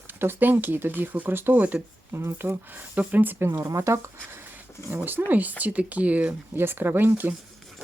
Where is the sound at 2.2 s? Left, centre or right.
Right.